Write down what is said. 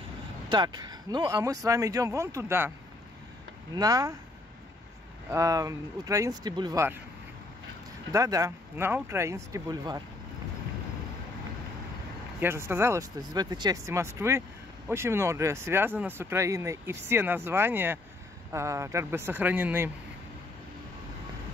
Так, ну а мы с вами идем вон туда, на Украинский бульвар. Да-да, на Украинский бульвар. Я же сказала, что в этой части Москвы очень многое связано с Украиной, и все названия как бы сохранены.